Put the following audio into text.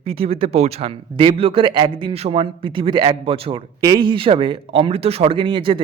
পৃথিবীতে পৌঁছান। দেবলোকের একদিন সমান পৃথিবীর এক বছর। এই হিসাবে অমৃত স্বর্গে নিয়ে যেতে।